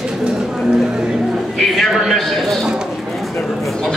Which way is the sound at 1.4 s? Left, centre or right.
Centre.